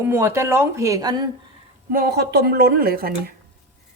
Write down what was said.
มัวแต่ร้องเพลงอันหม้อข้าวต้มล้นเลยค่ะนี่